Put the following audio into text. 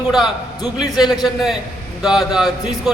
కూడా జూబ్లీహిల్స్ ఎలక్షన్నే తీసుకొని.